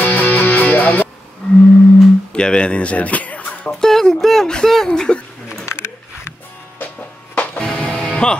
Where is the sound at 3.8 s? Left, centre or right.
Centre.